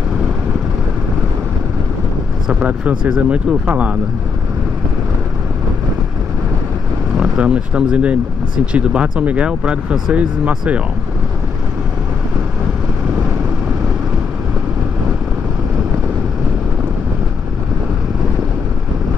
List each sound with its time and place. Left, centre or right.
2.4 s speech: centre
7.2 s speech: centre